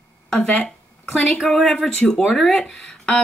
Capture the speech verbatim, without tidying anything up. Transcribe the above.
a vet clinic or whatever to order it. Um,